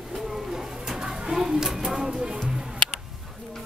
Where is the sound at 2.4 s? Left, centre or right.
Centre.